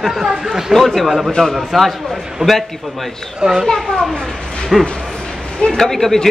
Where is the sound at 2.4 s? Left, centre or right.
Right.